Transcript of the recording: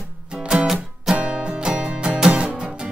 (no speech)